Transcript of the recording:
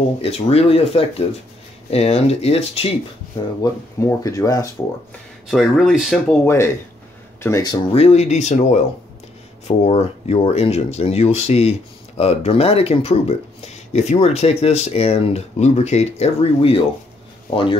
It's really effective and it's cheap. What more could you ask for? So a really simple way to make some really decent oil for your engines, and you'll see a dramatic improvement. If you were to take this and lubricate every wheel on your